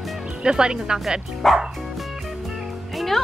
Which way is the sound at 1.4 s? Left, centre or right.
Centre.